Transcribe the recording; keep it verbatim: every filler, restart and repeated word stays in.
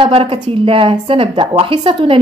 بركة الله سنبدأ وحصتنا.